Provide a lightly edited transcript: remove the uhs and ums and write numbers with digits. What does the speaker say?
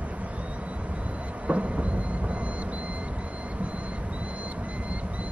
(no speech)